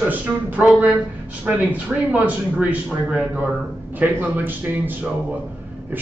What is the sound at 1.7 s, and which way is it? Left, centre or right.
Speech, right.